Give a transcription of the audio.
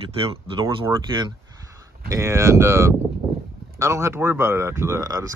Get the doors working, and I don't have to worry about it after that. I just